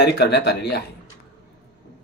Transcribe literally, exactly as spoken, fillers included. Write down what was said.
करण्यात आलेली आहे.